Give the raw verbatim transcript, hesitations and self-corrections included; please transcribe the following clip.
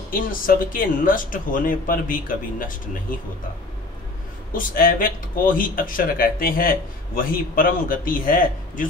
इन सबके नष्ट होने पर भी कभी नष्ट नहीं होता। उस अव्यक्त को ही अक्षर कहते हैं। वही परम गति है जिस।